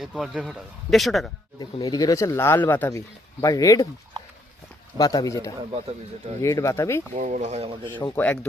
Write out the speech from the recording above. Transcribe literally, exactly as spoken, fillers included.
তোমার দেড়শো টাকা। দেড়শো টাকা। দেখুন, এদিকে রয়েছে লাল বাতাবি বা রেড বাতাবি, যেটা হ্যাঁ, বাতাবি যেটা রেড বাতাবি। বড় বড় হয় আমাদের। শঙ্ক এক।